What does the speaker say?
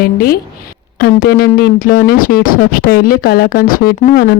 అంతేనండి, ఇంట్లోనే sweet shop style kalakand స్వీట్ను మనం.